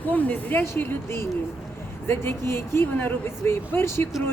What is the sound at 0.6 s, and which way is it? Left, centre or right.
Speech, left.